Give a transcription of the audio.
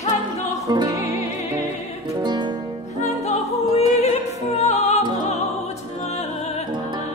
And the whip from out her.